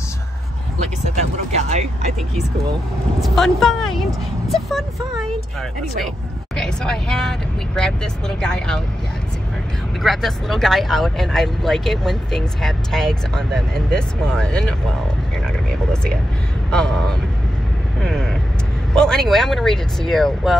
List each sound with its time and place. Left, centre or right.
1.6 s vehicle: centre
3.2 s speech: centre
10.0 s speech: centre
15.4 s vehicle: centre
16.7 s speech: centre
18.0 s vehicle: centre
18.9 s speech: centre